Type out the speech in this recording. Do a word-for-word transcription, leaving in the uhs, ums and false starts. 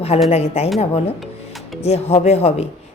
ভালো লাগে, তাই না বলো? যে হবে হবে।